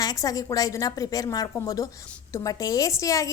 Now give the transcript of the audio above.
Snacks ಆಗಿ ಕೂಡ ಇದನ್ನು ಪ್ರಿಪೇರ್ ಮಾಡ್ಕೊಬೋದು. ತುಂಬ ಟೇಸ್ಟಿಯಾಗಿ.